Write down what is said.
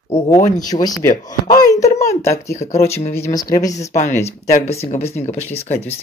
Ого, ничего себе. А, Эндерман! Так, тихо. Короче, мы, видимо, с крепости заспавнились. Так, быстренько, быстренько пошли искать.